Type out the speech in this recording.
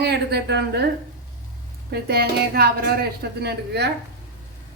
എടുത്തിട്ടുണ്ട്. തേങ്ങയൊക്കെ അവരവരെ ഇഷ്ടത്തിന് എടുക്കുക.